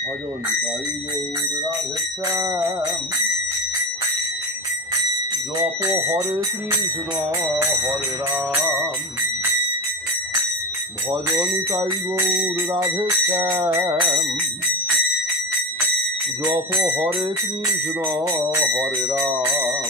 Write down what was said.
ভজন তাই গৌর রাধে শ্যাম, জপ হরে কৃষ্ণ হরে রাম। ভজন তাই গৌর রাধে শ্যাম, জপ হরে কৃষ্ণ হরে রাম।